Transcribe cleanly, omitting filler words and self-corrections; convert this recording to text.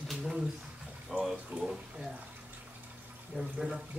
Duluth. Oh, that's cool. Yeah. You ever been up